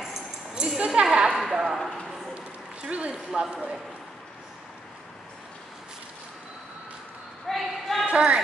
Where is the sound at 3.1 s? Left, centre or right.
Centre.